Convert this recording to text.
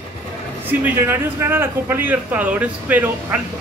Si Millonarios gana la Copa Libertadores, pero